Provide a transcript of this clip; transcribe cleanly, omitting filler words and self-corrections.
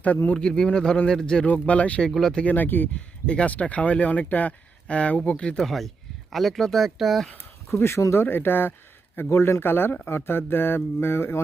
অর্থাৎ মুরগির বিভিন্ন ধরনের যে রোগ বালাই সেগুলো থেকে নাকি এই গাছটা খাওয়াইলে অনেকটা উপকৃত হয়। আলেকলতা একটা খুবই সুন্দর, এটা গোল্ডেন কালার, অর্থাৎ।